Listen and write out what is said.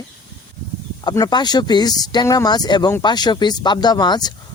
আপনার 500 পিস ট্যাংরা মাছ এবং 500 পিস পাবদা মাছ।